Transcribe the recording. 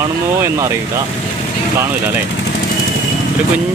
കാണുമോ എന്നറിയില്ല, കാണില്ല അല്ലേ? ഒരു കുഞ്ഞ്.